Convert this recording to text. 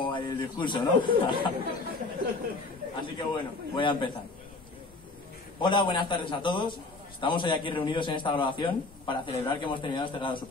Va el discurso, ¿no? Así que bueno, voy a empezar. Hola, buenas tardes a todos. Estamos hoy aquí reunidos en esta graduación para celebrar que hemos terminado este grado superior.